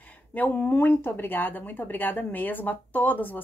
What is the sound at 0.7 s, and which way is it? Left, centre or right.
A woman's voice, left.